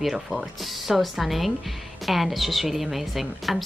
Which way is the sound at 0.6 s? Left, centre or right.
Centre.